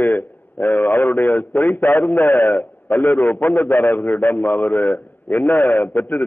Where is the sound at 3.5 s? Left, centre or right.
Left.